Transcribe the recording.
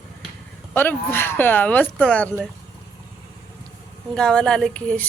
अरे मस्त मारलंय. गावाला आले की हे.